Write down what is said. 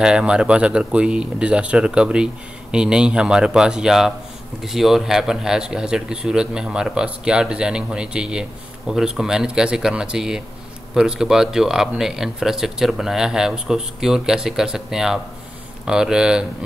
है हमारे पास, अगर कोई डिज़ास्टर रिकवरी ही नहीं है हमारे पास, या किसी और हैज़र्ड की सूरत में हमारे पास क्या डिज़ाइनिंग होनी चाहिए और फिर उसको मैनेज कैसे करना चाहिए। फिर उसके बाद जो आपने इंफ्रास्ट्रक्चर बनाया है उसको सिक्योर कैसे कर सकते हैं आप, और।